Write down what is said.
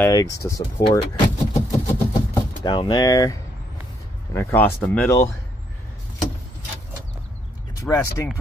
Legs to support down there and across the middle. It's resting.